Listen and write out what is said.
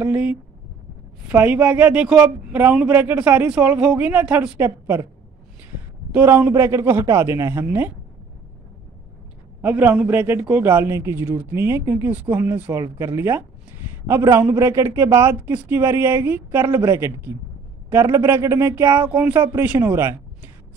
5 आ गया। देखो अब राउंड ब्रैकेट सारी सॉल्व हो गई ना थर्ड स्टेप पर, तो राउंड ब्रैकेट को हटा देना है हमने। अब राउंड ब्रैकेट को डालने की ज़रूरत नहीं है क्योंकि उसको हमने सॉल्व कर लिया। अब राउंड ब्रैकेट के बाद किसकी बारी आएगी? कर्ल ब्रैकेट की। कर्ल ब्रैकेट में क्या कौन सा ऑपरेशन हो रहा है?